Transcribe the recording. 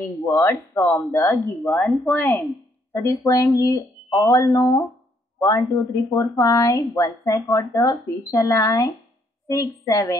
Words from the given poem. So this poem you all know. 1, 2, 3, 4, 5. Once I caught a fish alive. 6, 7.